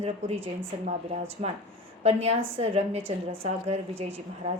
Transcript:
ઇન્દ્રપુરી જૈન સંઘમાં બિરાજમાન પન્યાસ રમ્યચંદ્રસાગર વિજયજી મહારાજ.